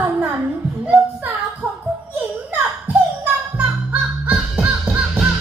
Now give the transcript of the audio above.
นั้นลูกสาวของคุณหญิงหนักพิงนังนักอะอะอะอะอะ